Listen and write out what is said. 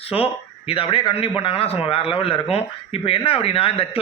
So இதை அப்படியே continue பண்ணாங்கன்னா சும்மா வேறு லெவலில் இருக்கும். இப்போ என்ன அப்படின்னா, இந்த